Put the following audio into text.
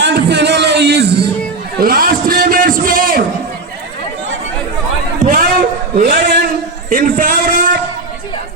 And finale is last 3 minutes more. 12-11 in favor of.